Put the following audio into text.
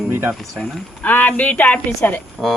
Beat officer అయినా? Beat ఆఫీసరే.